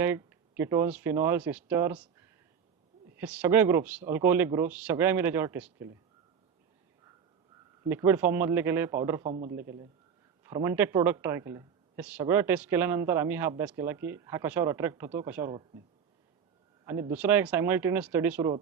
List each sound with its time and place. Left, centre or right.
0.0 s speech: centre
7.9 s speech: centre
9.2 s a man's voice: right
9.5 s speech: centre
16.8 s speech: centre